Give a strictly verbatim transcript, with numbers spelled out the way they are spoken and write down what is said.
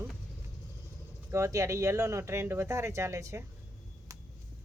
તો અત્યારે યલોનો ટ્રેન્ડ વધારે ચાલે છે.